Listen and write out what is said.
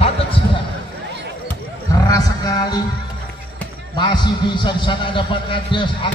Tanteng segera. Keras sekali. Masih bisa di sana ada Pak Kades.